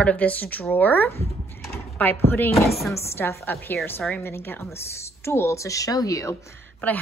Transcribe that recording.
Part of this drawer by putting some stuff up here. Sorry, I'm gonna get on the stool to show you, but I